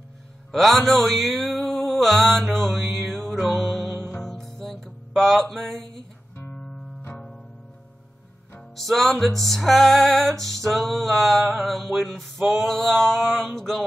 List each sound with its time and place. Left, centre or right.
0.5 s music: centre
7.0 s music: left
8.7 s music: centre